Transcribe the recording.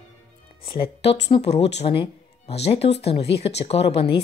След точно проучване, мъжете установиха, че кораба наистина